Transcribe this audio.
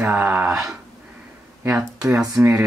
た。やっと休める。